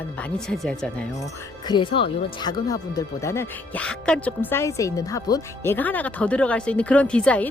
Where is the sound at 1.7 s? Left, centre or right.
Centre.